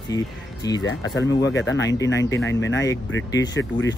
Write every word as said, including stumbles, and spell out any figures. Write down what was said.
सी चीज़ है। असल में हुआ क्या था, nineteen ninety nine में ना एक ब्रिटिश टूरिस्ट।